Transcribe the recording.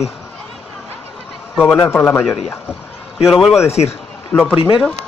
Gobernar por la mayoría. Yo lo vuelvo a decir, lo primero.